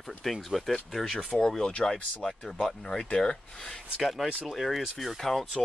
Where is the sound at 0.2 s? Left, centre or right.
Centre.